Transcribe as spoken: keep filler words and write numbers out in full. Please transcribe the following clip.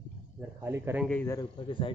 इधर खाली करेंगे, इधर ऊपर की साइड।